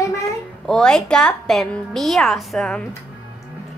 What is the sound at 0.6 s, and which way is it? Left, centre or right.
A woman's voice, centre.